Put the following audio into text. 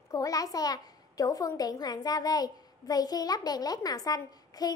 Của lái xe, chủ phương tiện Hoàng Gia V, vì khi lắp đèn LED màu xanh, khi.